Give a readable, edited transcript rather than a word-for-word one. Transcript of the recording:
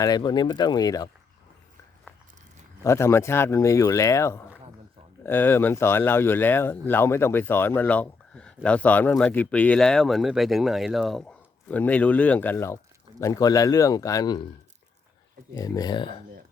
อะไรพวกนี้ไม่ต้องมีหรอก เพราะธรรมชาติมันมีอยู่แล้ว เออ มันสอนเราอยู่แล้ว เราไม่ต้องไปสอนมันหรอก เราสอนมันมากี่ปีแล้ว มันไม่ไปถึงไหนหรอก มันไม่รู้เรื่องกันหรอก มันคนละเรื่องกัน เห็นไหมฮะ